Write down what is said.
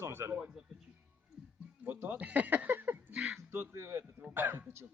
Взяли. Вот тот? Тот и этот, его батя точил.